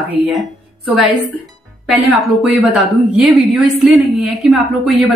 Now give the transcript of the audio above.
गई है। So guys, पहले मैं आप लोगों को ये बता दूं, ये वीडियो इसलिए नहीं है कि मैं आप लोगों को ये